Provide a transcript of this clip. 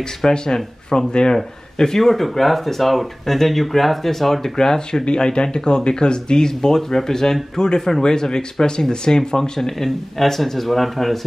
Expression from there. If you were to graph this out and then you graph this out, the graphs should be identical because these both represent two different ways of expressing the same function in essence is what I'm trying to say.